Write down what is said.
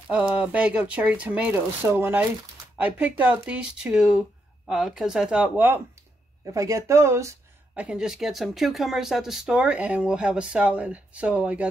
A bag of cherry tomatoes. So when I picked out these two because I thought, well, if I get those, I can just get some cucumbers at the store and we'll have a salad. So I got